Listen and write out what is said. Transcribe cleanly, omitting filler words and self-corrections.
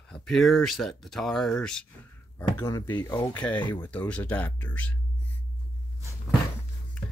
Appears that the tires are going to be okay with those adapters.